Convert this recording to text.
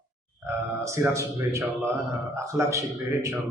সিরাত শিখবে ইনশাআল্লাহ, আখলাক শিখবে ইনশাআল্লাহ।